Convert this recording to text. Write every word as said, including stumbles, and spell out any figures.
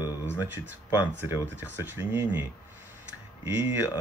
значит, панциря вот этих сочленений. И